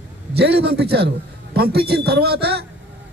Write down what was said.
Jail పంపించారు. పంపించిన తర్వాత